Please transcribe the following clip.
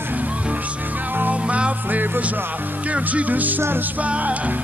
See, now all my flavors are guaranteed to satisfy.